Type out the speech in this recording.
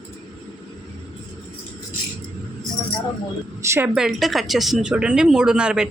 Shape belt cut చేస్తుంది చూడండి, 3.5.